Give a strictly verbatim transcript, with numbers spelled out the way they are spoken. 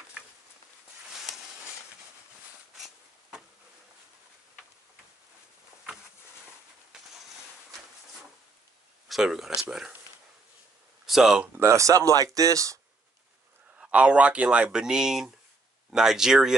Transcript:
So there we go, that's better. So now something like this, I'll rock in like Benin, Nigeria.